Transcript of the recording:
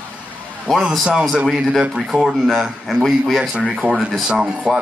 One of the songs that we ended up recording, and we actually recorded this song quite